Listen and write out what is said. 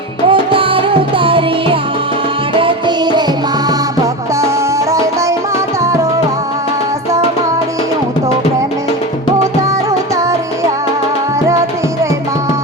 ઉતારું તારી આરતી રે માં. ભક્ત હૃદયમાં તારો વાસ માડી, હું તો પ્રેમે ઉતારું તારી આરતી રે માં.